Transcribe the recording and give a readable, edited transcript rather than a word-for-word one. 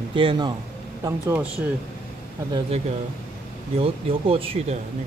点哦，当做是它的这个流过去的那。